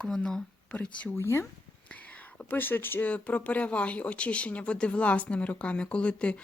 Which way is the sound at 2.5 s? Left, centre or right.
Left.